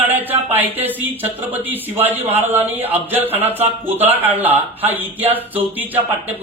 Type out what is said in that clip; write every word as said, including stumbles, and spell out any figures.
गडाच्या पायथ्याशी छत्रपती शिवाजी महाराजांनी अफजल खानाचा कोतळा काढला. हा इतिहास चौथीच्या पाठ्यपुस्तकात.